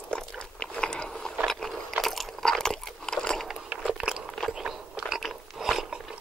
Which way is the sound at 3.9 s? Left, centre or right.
Centre.